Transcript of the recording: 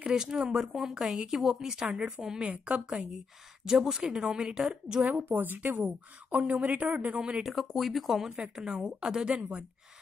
Rational number को हम कहेंगे कि वो अपनी स्टैंडर्ड फॉर्म में है, कब कहेंगे? जब उसके डिनोमिनेटर जो है वो पॉजिटिव हो और न्यूमरेटर और डिनोमिनेटर का कोई भी कॉमन फैक्टर ना हो other than one.